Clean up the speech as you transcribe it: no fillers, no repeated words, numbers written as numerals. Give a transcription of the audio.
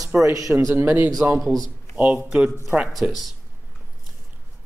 Aspirations and many examples of good practice.